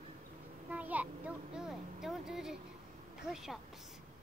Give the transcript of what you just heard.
Not yet. Don't do it. Don't do the push-ups.